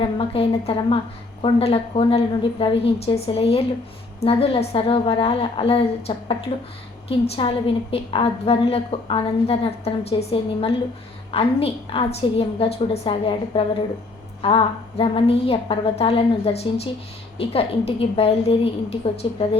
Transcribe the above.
బ్రహ్మకైన తరమా? కొండల కోనల నుండి ప్రవహించే సెలయేర్లు, నదుల సరోవరాల అలల చప్పట్లు, కించాలు వినిపి ఆ ధ్వనులకు ఆనందనర్తనం చేసే నెమళ్ళు అన్నీ ఆశ్చర్యంగా చూడసాగాడు ప్రవరుడు. ఆ రమణీయ పర్వతాలను దర్శించి ఇక ఇంటికి బయలుదేరి ఇంటికొచ్చి.